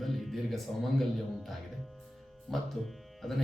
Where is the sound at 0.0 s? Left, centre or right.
Centre.